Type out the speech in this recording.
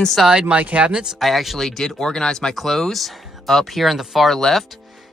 Inside my cabinets, I actually did organize my clothes up here on the far left.